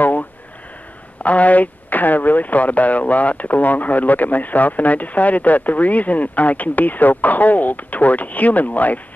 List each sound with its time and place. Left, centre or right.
1.2 s speech: left